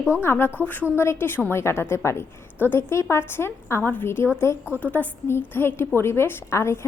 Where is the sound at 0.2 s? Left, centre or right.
Left.